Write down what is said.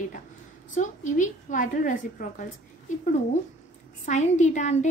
Theta. So ఇవి వాటి reciprocals. ఇప్పుడు సైన్ టీటా అంటే